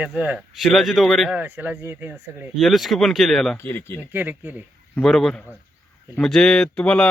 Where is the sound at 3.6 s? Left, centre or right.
Left.